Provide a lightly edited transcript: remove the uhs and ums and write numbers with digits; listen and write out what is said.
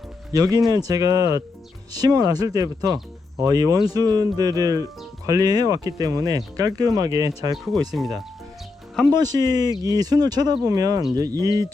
여기는 제가 심어 놨을 때부터 이 원순들을 관리해 왔기 때문에 깔끔하게 잘 크고 있습니다. 한 번씩 이 순을 쳐다보면 이